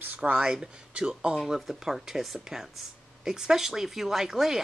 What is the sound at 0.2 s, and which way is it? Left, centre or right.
Speech, centre.